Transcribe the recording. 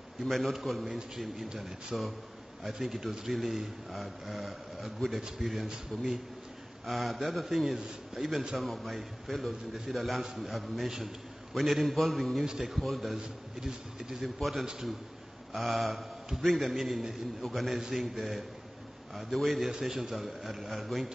You might not call mainstream internet. So I think it was really a good experience for me. The other thing is, even some of my fellows in the Seed Alliance have mentioned, when you're involving new stakeholders, it is important to bring them in organizing the way their sessions are going to.